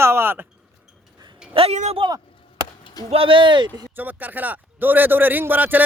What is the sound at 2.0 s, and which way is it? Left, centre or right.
Speech, right.